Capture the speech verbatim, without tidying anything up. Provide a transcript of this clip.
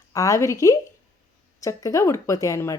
ఆవిరికి చక్కగా ఉడికిపోతాయి అన్నమాట.